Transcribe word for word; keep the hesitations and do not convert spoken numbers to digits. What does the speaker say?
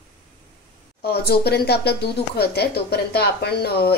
जोपर्यंत आपलं दूध उकळत आहे तोपर्यंत आपण.